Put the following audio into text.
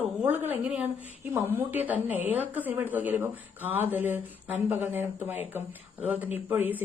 റോളുകൾ എങ്ങനെയാണ് ഈ മമ്മൂട്ടിയെ തന്നെ ഏതൊക്കെ സിനിമ എടുത്ത് നോക്കിയാലും ഇപ്പം കാതല്, നൻപകൽ നേരത്ത് മയക്കം, അതുപോലെ തന്നെ ഇപ്പോൾ ഈ